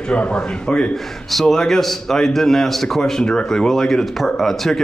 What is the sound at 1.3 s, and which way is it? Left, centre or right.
A man's voice, centre.